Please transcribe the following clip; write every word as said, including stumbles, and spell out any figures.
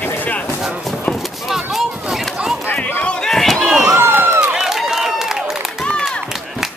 Take a shot. Come on, go. Get it, go. There you go. There you go.